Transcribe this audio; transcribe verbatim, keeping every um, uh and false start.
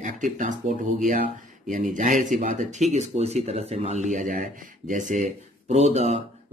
Active transport हो गया, यानी जाहिर सी बात है, ठीक इसको इसी तरह से मान लिया जाए जैसे प्रो the.